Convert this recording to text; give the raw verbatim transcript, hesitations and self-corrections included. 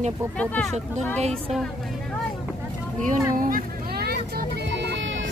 Yung po photoshoot dun, guys, oh. Yun, oh.